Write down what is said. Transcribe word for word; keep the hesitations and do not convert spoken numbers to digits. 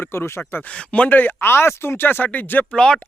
करू शकतात. मंडळी, आज तुमच्यासाठी जे प्लॉट.